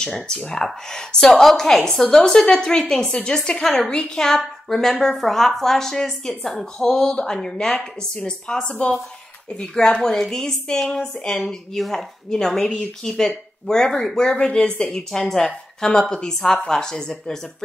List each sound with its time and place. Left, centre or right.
0.0 s a woman's voice: centre
8.6 s speech: left
9.6 s a woman's voice: centre
14.9 s a woman's voice: centre